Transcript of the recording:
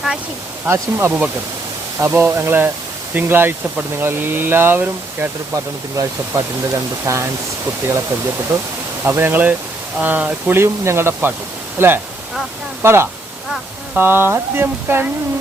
ഹാഷിം അബൂബക്കർ. അപ്പോൾ ഞങ്ങളെ തിങ്കളാഴ്ച പാട്ട് നിങ്ങളെല്ലാവരും കേട്ടൊരു പാട്ടാണ്. തിങ്കളാഴ്ച പാട്ടിന്റെ രണ്ട് ഫാൻസ് കുട്ടികളെ പരിചയപ്പെട്ടു. അപ്പോൾ ഞങ്ങൾ കുളിയും ഞങ്ങളുടെ പാട്ടും അല്ലേ? പാടാ. ആദ്യം.